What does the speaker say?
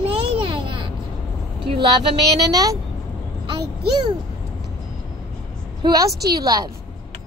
Do you love Amanina? I do. Who else do you love?